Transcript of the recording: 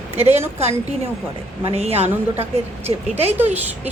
এটা যেন কন্টিনিউ করে, মানে এই আনন্দটাকে যে এটাই তো।